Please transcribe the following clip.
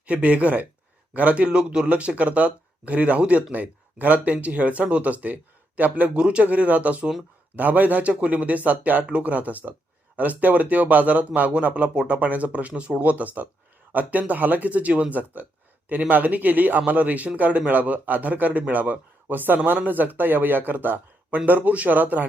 हे बेघर आहेत. घरातील लोक दुर्लक्ष करतात, घरी राहू देत नाहीत. घरात त्यांची हेळसांड होत असते. ते आपल्या गुरुच्या घरी राहत असून 10 बाय 10च्या खोलीमध्ये 7 ते 8 लोक राहत असतात. रस्त्यावरती व बाजारात मागून आपला पोटापाण्याचा प्रश्न सोडवत असतात. अत्यंत हालाखीचं जीवन जगतात. त्यांनी मागणी केली, आम्हाला रेशन कार्ड मिळावं, आधार कार्ड मिळावं व सन्मानानं जगता यावं. याकरता पंढरपूर शहरात राहण्यास.